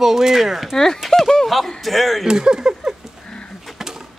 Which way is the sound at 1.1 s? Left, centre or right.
Centre.